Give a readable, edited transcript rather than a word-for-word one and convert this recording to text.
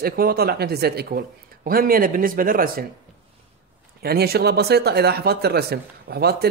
equal واطلع قيمة ال Z equal. وهم يعني بالنسبة للرسم، يعني هي شغله بسيطة إذا حفظت الرسم وحفظت.